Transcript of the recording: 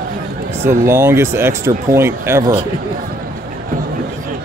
It's the longest extra point ever.